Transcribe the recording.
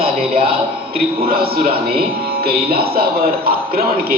आलेल्या त्रिपुरासुराने कैलासावर आक्रमण केले.